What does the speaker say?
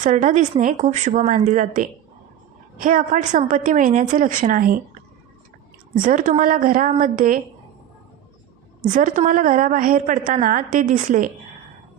सरडा दिसणे खूप शुभ मानले जाते. हे अफाट संपत्ती मिळण्याचे लक्षण आहे. जर तुम्हाला घराबाहेर पडताना ते दिसले.